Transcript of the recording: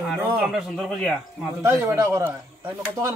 আর তো আমরা সুন্দর করিয়া মাত তাই যে বেটা করা, তাই কতখান।